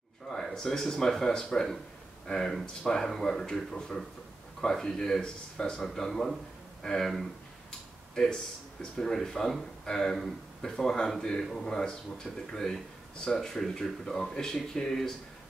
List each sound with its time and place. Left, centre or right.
0.3 s speech: centre